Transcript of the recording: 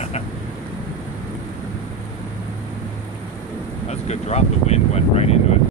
That's a good drop. The wind went right into it.